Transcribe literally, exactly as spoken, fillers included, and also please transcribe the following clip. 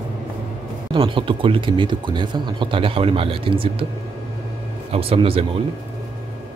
بعد ما نحط كل كمية الكنافة هنحط عليها حوالي معلقتين زبدة أو سمنة زي ما قلنا.